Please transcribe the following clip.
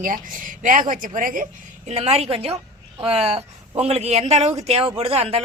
வேக வச்ச பிறகு இந்த மாதிரி கொஞ்சம் உங்களுக்கு எந்த அளவுக்கு தேவைப்படுதோ அந்த.